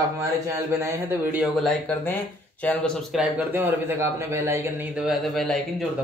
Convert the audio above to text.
आप हमारे चैनल पे नए हैं तो वीडियो को लाइक कर दें, चैनल को सब्सक्राइब कर दें और अभी तक आपने बेल आइकन नहीं दबाया तो बेल आइकन जरूर।